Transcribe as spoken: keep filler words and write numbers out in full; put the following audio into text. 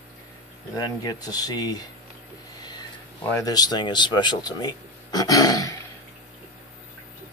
You then get to see why this thing is special to me.